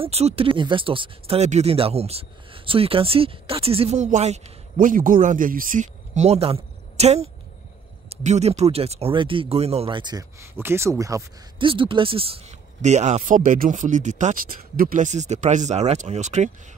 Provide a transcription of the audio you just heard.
2, 3 investors started building their homes. So you can see that is even why when you go around there, you see more than 10 building projects already going on right here. Okay, so we have these duplexes. They are 4-bedroom fully detached duplexes. The prices are right on your screen.